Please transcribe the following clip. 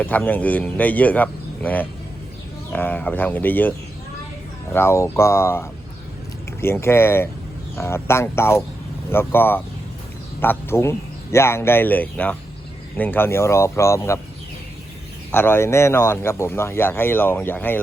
ทำอย่างอื่นได้เยอะครับนะฮะ เอาไปทำกันได้เยอะ เราก็ เพียงแค่ ตั้งเตาแล้วก็ ตัดถุงย่างได้เลยเนาะ นึ่งข้าวเหนียวรอพร้อมครับ อร่อยแน่นอนครับผมเนาะอยากให้ลองอยากให้